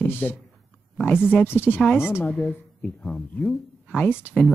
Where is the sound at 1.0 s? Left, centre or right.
Left.